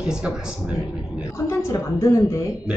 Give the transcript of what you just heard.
케이스가 많습니다. 요즘에 굉장히. 컨텐츠를 만드는데.